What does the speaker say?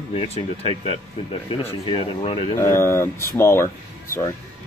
Be interesting to take that finishing head and run it in there. Smaller, sorry.